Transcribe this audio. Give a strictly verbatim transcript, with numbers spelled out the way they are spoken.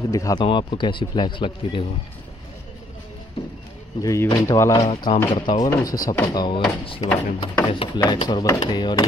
दिखाता हूँ आपको कैसी फ्लैक्स लगती है। देखो जो इवेंट वाला काम करता होगा ना उसे सब पता होगा इसके बारे में, कैसे फ्लैक्स और बत्ते और ये।